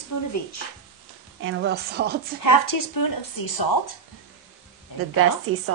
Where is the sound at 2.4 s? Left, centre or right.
Left.